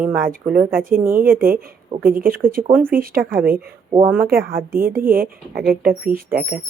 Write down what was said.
মাছগুলোর কাছে নিয়ে যেতে ওকে জিজ্ঞেস করছি কোন ফিশটা খাবে, ও আমাকে হাত দিয়ে দিয়ে এক একটা ফিশ দেখাচ্ছে।